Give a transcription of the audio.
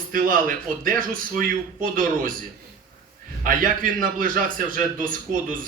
Розстилали одежу свою по дорозі. А як він наближався вже до сходу з